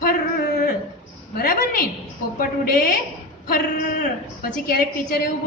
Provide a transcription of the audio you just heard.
ફર, બરાબર ને? પોપટ ઉડે ફર. પછી ક્યારેક ટીચર એવું